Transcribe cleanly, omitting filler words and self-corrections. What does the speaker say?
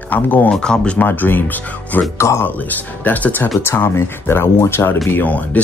I'm going to accomplish my dreams regardless. That's the type of timing that I want y'all to be on. This